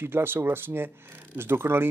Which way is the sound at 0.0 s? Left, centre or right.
Right.